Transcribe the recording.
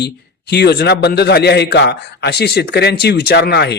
ही योजना बंद झाली आहे का, अशी शेतकऱ्यांची विचारणा आहे.